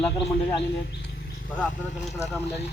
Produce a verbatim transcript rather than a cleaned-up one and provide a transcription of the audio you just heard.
कलाकार मंडळी आलेले आहेत. बघा, आपल्याला सगळे कलाकार मंडळी.